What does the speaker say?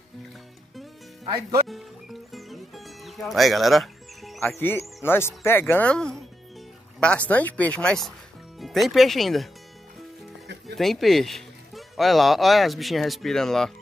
Aí, dois. Aí, galera. Aqui nós pegamos bastante peixe, mas tem peixe ainda. Tem peixe. Olha lá, olha as bichinhas respirando lá.